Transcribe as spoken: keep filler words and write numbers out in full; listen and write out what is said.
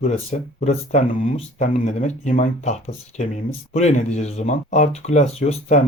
Burası. Burası sternumumuz. Sternum ne demek? İman tahtası kemiğimiz. Buraya ne diyeceğiz o zaman? Articulatio.